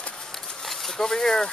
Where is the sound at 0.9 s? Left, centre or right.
Centre.